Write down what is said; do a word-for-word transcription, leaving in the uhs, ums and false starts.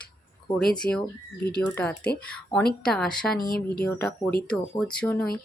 করে যেও ভিডিওটাতে। অনেকটা আশা নিয়ে ভিডিওটা করি তো, ওর জন্যই।